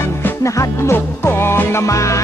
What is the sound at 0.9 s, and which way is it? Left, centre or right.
Music, left.